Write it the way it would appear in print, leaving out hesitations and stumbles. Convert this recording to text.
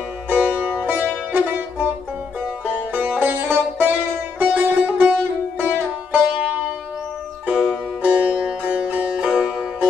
(no speech)